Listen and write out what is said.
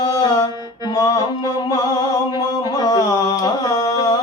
మామ మామ.